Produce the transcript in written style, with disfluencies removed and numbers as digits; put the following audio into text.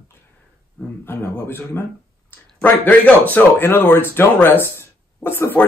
I don't know, what were we talking about? Right, there you go. So, in other words, don't rest. What's the fourth?